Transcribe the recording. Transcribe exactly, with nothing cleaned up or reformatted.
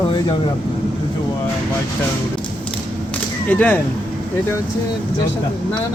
হয়ে যাবে আপনার। এটা এটা হচ্ছে না।